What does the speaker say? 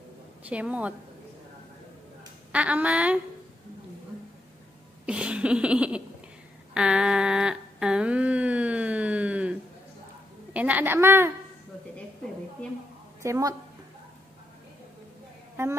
Cemot. Ah, Ama. Ah. Enak ada, Ama? Cemot. Ama.